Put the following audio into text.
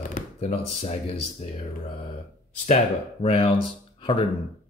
They're not Saggers, they're Stabber rounds, 100.